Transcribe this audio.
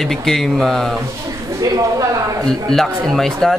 I became lax in my study.